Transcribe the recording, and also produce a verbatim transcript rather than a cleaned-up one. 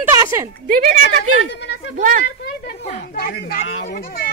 তো আসেন। দিবি না তো কি?